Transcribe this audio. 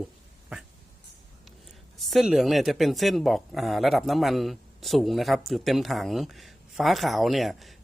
เส้นเหลืองเนี่ยจะเป็นเส้นบอกระดับน้ำมันสูงนะครับ อยู่เต็มถังฟ้าขาวเนี่ย